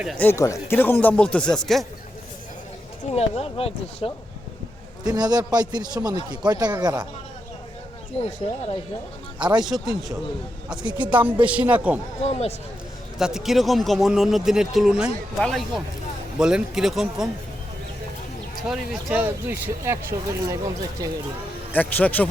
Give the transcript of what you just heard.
এই করে কিরকম দাম বলতেছে আজকে? 3000 3500। 3000 3500 মানে কি কয় টাকা গাড়া? 300 250। 250 300। আজকে কি দাম বেশি না কম? কম আছে। তাতে কিরকম কম অন্য অন্য দিনের তুলনায়? ভালোই কম। বলেন কিরকম কম? ছড়ি বিচ্ছে 200 100 করে নাই, 50 টাকা করে। 100 100।